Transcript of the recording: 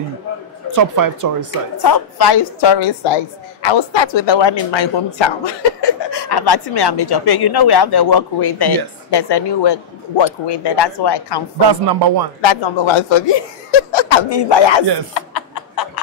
Top 5 tourist sites. Top 5 tourist sites. I will start with the one in my hometown. Avatime Amedzofe. You know we have the walkway there. Yes. There's a new walkway there. That's where I come from. That's number 1. That's number 1 for me. I'm being biased. Yes.